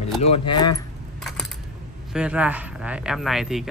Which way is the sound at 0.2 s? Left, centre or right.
Left.